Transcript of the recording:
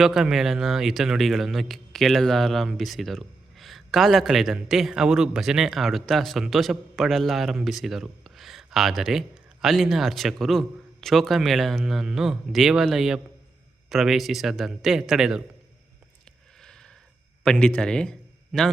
ಚೋಖಾಮೇಳನ ಹಿತನುಡಿಗಳನ್ನು ಕೇಳಲಾರಂಭಿಸಿದರು. ಕಾಲ ಕಳೆದಂತೆ ಅವರು ಭಜನೆ ಹಾಡುತ್ತಾ ಸಂತೋಷ ಪಡಲಾರಂಭಿಸಿದರು. ಆದರೆ ಅಲ್ಲಿನ ಅರ್ಚಕರು ಚೋಖಾಮೇಳನನ್ನು ದೇವಾಲಯ ಪ್ರವೇಶಿಸದಂತೆ ತಡೆದರು. ಪಂಡಿತರೇ, ನಾನು.